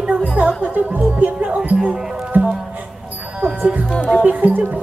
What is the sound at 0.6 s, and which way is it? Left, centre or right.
Music, right.